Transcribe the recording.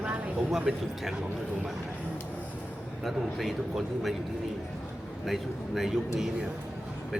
ผมว่าเป็นจุดแข็งของกระทรวงมหาดไทย รัฐมนตรีทุกคนที่มาอยู่ที่นี่ ในยุคนี้เนี่ยเป็น